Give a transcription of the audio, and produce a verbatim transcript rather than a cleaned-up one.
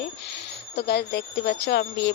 তো গাইস, দেখতে পাচ্ছ আমি বিয়ে।